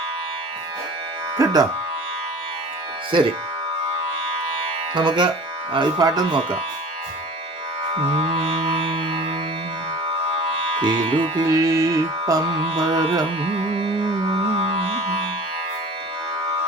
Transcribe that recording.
കേട്ടോ? ശരി, നമുക്ക് ഈ പാട്ടൊന്ന് നോക്കാം. കിലുകിൽ പമ്പരം.